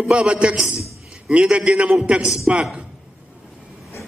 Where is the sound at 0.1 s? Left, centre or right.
Right.